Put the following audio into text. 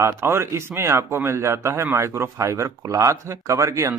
और इसमें आपको मिल जाता है microfibre cloth cover के अंदर।